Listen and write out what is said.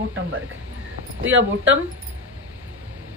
Bottom work. तो या bottom.